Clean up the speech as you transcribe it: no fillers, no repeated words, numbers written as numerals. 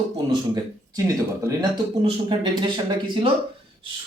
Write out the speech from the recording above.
পূর্ণ সংখ্যা চিহ্নিত করা। তাহলে ঋণাত্মক পূর্ণ সংখ্যার ডেফিনেশনটা কি ছিল?